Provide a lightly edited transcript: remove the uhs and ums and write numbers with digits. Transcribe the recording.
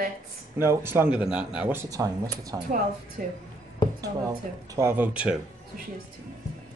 No, it's longer than that now. What's the time? What's the time? 12 to. 12:02. 12:02. So she is 2 minutes.